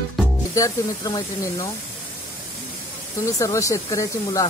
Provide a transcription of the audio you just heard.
विद्यार्थी मित्रमैत्रिणींनो, तुम्ही सर्व शेतकऱ्याची मुलं.